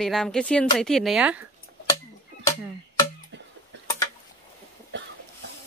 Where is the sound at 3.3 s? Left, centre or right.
Right.